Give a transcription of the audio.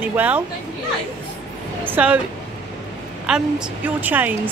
Well. Thank you. So, and your chains.